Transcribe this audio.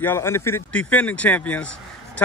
Y'all are undefeated defending champions.